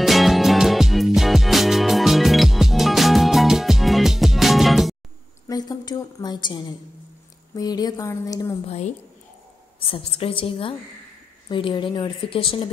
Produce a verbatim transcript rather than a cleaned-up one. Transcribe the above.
Welcome to my channel. Video കാണുന്നതിന് മുമ്പായി subscribe ചെയ്യുക. വീഡിയോയുടെ നോട്ടിഫിക്കേഷൻ.